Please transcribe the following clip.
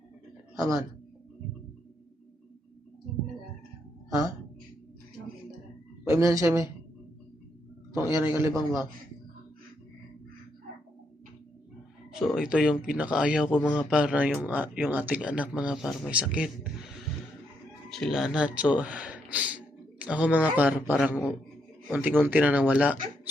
Haman. Ha? Paimnan siya me. Itong area kalibang ba? So ito yung pinakaayaw ko mga par, yung ating anak mga par may sakit. Sila Nat. So ako mga par, parang unti-unti na nawala.